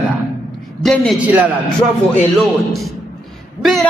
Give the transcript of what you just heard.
Then ekirala, travel a lot. Beera.